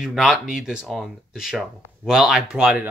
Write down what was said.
Do not need this on the show. Well, I brought it